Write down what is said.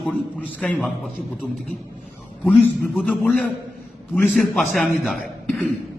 করি, পুলিশকে আমি ভালোবাসি প্রথম থেকেই। পুলিশ বিপদে পড়লে পুলিশের পাশে আমি দাঁড়াই।